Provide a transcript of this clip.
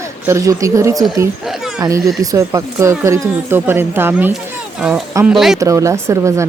तर ज्योती घरीच होती आणि ज्योती स्वयंपाक करीत होती तोपर्यंत आम्ही आंबा उतरवला सर्वजण.